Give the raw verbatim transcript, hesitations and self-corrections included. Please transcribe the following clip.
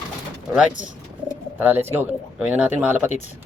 Alright. Tara, let's go. Gawin na natin, mga kalapatids.